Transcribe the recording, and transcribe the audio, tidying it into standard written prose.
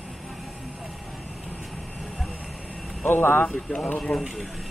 Olá, bom dia.